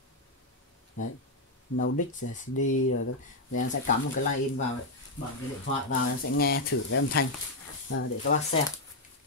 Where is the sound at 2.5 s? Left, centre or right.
Left.